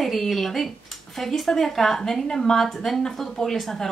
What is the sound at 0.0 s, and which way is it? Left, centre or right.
A woman's voice, centre.